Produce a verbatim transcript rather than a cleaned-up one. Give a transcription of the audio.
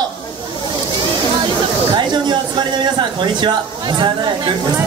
会場にお集まりの皆さん、こんにちは。早稲田大学。